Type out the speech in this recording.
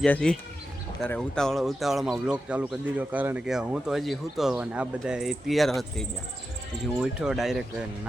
ગયા છીએ ત્યારે ઉતાવળમાં બ્લોગ ચાલુ કરી દીધો, કારણ કે હું તો હજી સૂતો હતો અને આ બધા એ તૈયાર જ થઈ ગયા. પછી હું ઉઠ્યો ડાયરેક્ટ.